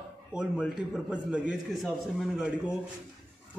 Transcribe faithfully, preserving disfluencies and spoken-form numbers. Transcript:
और multipurpose luggage के हिसाब से मैंने गाड़ी को।